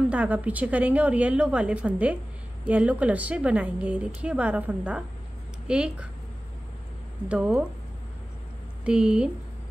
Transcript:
हम धागा पीछे करेंगे और येलो वाले फंदे येलो कलर से बनाएंगे। देखिए 12 फंदा, 1 2 3।